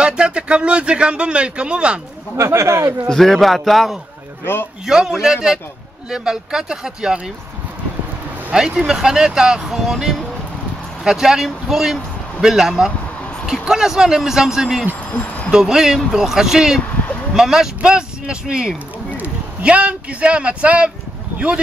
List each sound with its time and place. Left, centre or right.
0.0 s speech: centre
2.3 s speech: right
3.1 s a man's voice: centre
4.8 s speech: centre
8.5 s speech: centre
15.0 s a sound: left
15.5 s speech: centre
19.1 s a man's voice: right